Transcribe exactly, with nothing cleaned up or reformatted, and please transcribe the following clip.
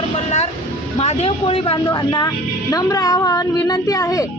मल्हार महादेव कोळी बांधवांना नम्र आवाहन, विनंती आहे.